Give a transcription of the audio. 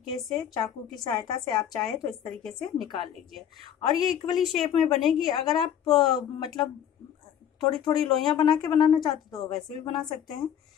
से चाकू की सहायता से आप चाहे तो इस तरीके से निकाल लीजिए और ये इक्वली शेप में बनेगी। अगर आप मतलब थोड़ी थोड़ी लोइयां बना के बनाना चाहते तो वैसे भी बना सकते हैं।